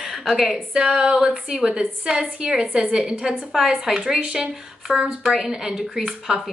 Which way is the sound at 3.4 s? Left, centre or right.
Centre.